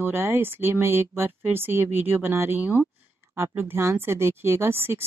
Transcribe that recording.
हो रहा है, इसलिए मैं एक बार फिर से ये वीडियो बना रही हूँ। आप लोग ध्यान से देखिएगा। 6।